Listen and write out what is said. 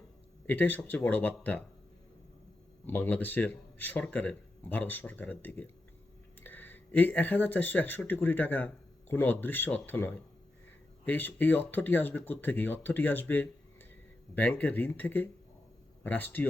এটাই সবচেয়ে বড় বার্তা বাংলাদেশের সরকারের, ভারত সরকারের দিকে। এই 1461 কোটি টাকা কোনো অদৃশ্য অর্থ নয়। এই অর্থটি আসবে কোত্থেকে? এই অর্থটি আসবে ব্যাংকের ঋণ থেকে, রাষ্ট্রীয়।